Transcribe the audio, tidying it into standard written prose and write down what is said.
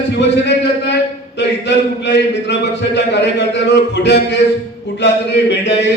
शिवसेनेत येत नाही तर इतर कुठल्याही मित्रपक्षाच्या कार्यकर्त्यांवर खोट्या केस, कुठला तरी भेंड्या येईल.